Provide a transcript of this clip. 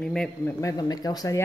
mí me causaría